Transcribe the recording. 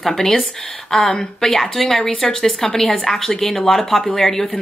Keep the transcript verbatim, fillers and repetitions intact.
Companies. Um, but yeah, doing my research, this company has actually gained a lot of popularity within